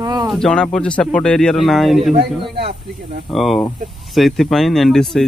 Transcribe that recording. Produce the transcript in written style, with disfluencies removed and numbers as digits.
ଜଣା ପଡୁଛି ସେପଟ ଏରିଆର ନାଁ ଏମିତି ହେଇଥିବ। ଓ, ସେଇଥିପାଇଁ ନେଣ୍ଡିସ୍।